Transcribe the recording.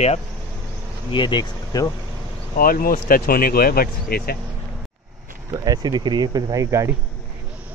आप ये देख सकते हो, ऑलमोस्ट टच होने को है, बट स्पेस है। तो ऐसी दिख रही है कुछ भाई गाड़ी।